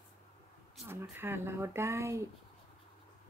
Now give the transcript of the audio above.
เอาละค่ะเราได้